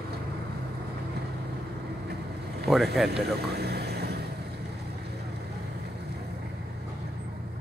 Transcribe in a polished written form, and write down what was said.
Pobre gente, loco.